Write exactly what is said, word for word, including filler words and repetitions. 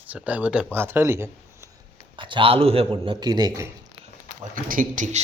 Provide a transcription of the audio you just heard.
ચટાઈ બટાઈ પાથરેલી છે. આ ચાલુ છે પણ નક્કી નહીં કંઈ, બાકી ઠીક ઠીક છે.